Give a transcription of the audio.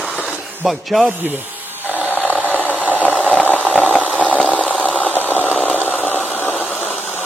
Bak kağıt gibi.